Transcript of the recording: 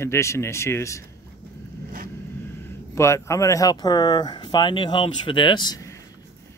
Condition issues. But I'm going to help her find new homes for this.